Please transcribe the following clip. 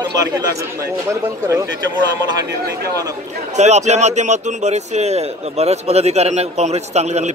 मार्गी लागत नाही आणि त्याच्यामुळे आम्हाला हा निर्णय घ्यावा लागतो. साहेब, आपल्या माध्यमातून बऱ्याच पदाधिकाऱ्यांना काँग्रेसची चांगली चांगली.